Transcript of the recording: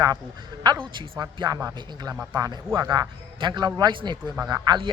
ဘူး။အဲ့လိုခြေစွမ်းပြမှာပဲအင်္ဂလန်မှာပါမယ်အခုက Declan Rice နဲ့တွဲမှာက Elliot။